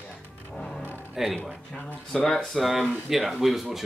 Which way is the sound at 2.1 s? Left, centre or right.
Centre.